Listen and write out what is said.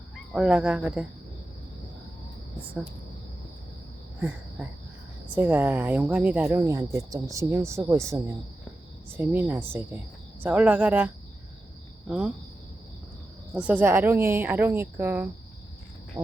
올라가 그래. 그래서 제가 용감이 다롱이한테 좀 신경 쓰고 있으면 샘이 나서 이래. 자, 올라가라. 어? 어서 자, 아롱이 거.